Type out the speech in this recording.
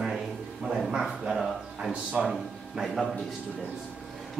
मलाई माफ गर। I am sorry, my lovely students.